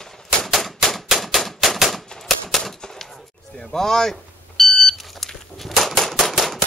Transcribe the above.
Stand by.